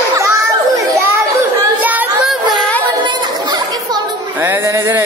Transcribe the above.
Ayo sini sini.